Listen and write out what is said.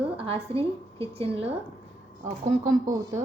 హాసిని కిచెన్లో కుంకుమ పువ్వుతో.